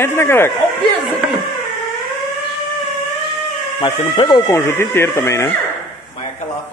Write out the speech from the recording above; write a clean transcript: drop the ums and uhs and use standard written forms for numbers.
Né, careca? Olha o peso aqui. Mas você não pegou o conjunto inteiro também, né? Mas aquela.